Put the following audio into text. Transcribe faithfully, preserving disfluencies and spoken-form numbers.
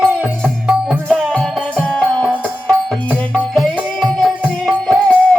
முள்ளானதாம் என் கைகள் தீண்ட.